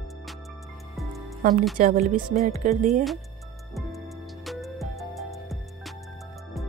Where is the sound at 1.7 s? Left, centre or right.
Right.